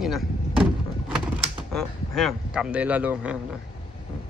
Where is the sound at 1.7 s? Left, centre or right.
Centre.